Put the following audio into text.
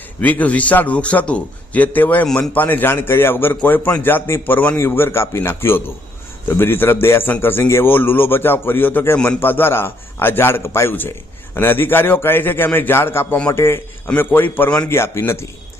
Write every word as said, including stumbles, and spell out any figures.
વિ- વિશાળ વૃક્ષ હતું, જે તેઓએ મનપાને જાણ કર્યા વગર, કોઈ પણ જાતની પરવાનગી વગર કાપી નાખ્યું હતું. તો બીજી તરફ દયાશંકર સિંઘે એવો લૂલો બચાવ કર્યો હતો કે મનપા દ્વારા આ ઝાડ કપાયું છે અને અધિકારીઓ કહે છે કે અમે ઝાડ કાપવા માટે અમે કોઈ પરવાનગી આપી નથી.